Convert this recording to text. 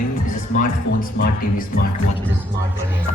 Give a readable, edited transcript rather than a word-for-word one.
Is a smartphone, smart TV, smart watch with a smart.